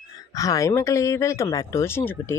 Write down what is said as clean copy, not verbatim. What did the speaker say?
Hi மக்களே, welcome back to Chinchukutti.